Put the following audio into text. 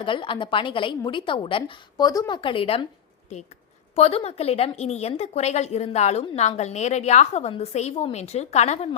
அந்த பணிகளை முடித்தவுடன் பொதுமக்களிடம் இனி எந்த குறைகள் இருந்தாலும் நாங்கள் நேரடியாக வந்து செய்வோம் என்று கணவன்.